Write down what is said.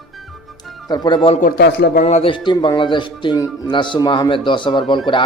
তারপরে বল করতে আসলো Bangladesh team. Bangladesh team Nasum Ahmed 10 over বল করে।